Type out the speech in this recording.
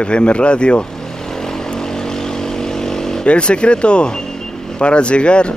FM Radio. El secreto para llegar